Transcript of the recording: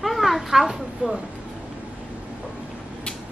I like house food.